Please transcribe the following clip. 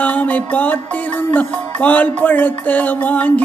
பார்த்திருந்தான் பால் பழத்தை வாங்கி.